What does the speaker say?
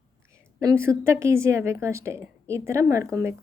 ನಮಗೆ ಸುತ್ತಕ್ಕೆ ಈಸಿ ಆಗಬೇಕು ಅಷ್ಟೇ, ಈ ಥರ ಮಾಡ್ಕೊಬೇಕು.